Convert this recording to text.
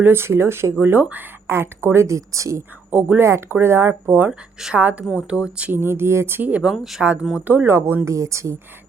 ছিল সেগুলো অ্যাড করে দিচ্ছি। ওগুলো অ্যাড করে দেওয়ার পর স্বাদ মতো চিনি দিয়েছি এবং স্বাদ মতো লবণ দিয়েছি।